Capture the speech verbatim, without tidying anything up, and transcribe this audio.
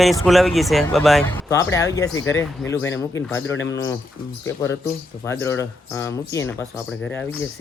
School આવી ગઈ છે, બાય. તો આપણે આવી ગયા છીએ ઘરે મિલુભાઈને મૂકીને. ભાદરોડ એમનું પેપર હતું તો ભાદરોડ અ, મૂકી અને પાછું આપણે ઘરે આવી ગયા છીએ.